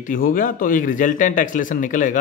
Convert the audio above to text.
हो गया, तो एक रिजल्टेंट एक्सेलरेशन निकलेगा।